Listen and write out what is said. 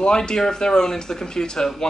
Idea of their own into the computer.